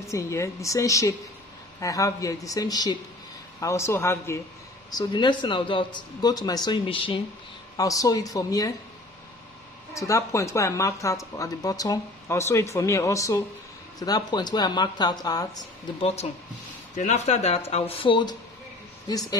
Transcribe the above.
Thing here, the same shape I have here, the same shape I also have here. So the next thing I'll do, I'll go to my sewing machine, I'll sew it from here to that point where I marked out at the bottom. I'll sew it from here also to that point where I marked out at the bottom. Then after that, I'll fold this.